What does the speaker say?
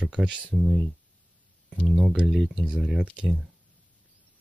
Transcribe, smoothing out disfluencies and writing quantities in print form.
Качественной многолетней зарядки.